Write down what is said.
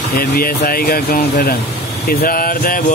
ये BSI का काम खत्म। तीसरा अर्थ है।